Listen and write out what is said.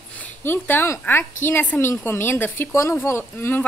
Então, aqui nessa minha encomenda ficou no